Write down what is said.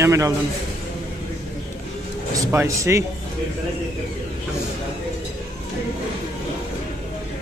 में डाल देना। Spicy.